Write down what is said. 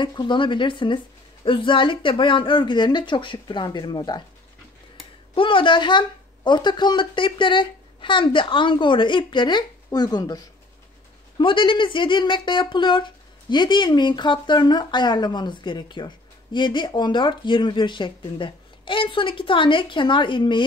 Kullanabilirsiniz. Özellikle bayan örgülerinde çok şık duran bir model. Bu model hem orta kalınlıkta iplere hem de angora iplere uygundur. Modelimiz 7 ilmekle yapılıyor. 7 ilmeğin katlarını ayarlamanız gerekiyor. 7, 14, 21 şeklinde. En son 2 tane kenar ilmeği.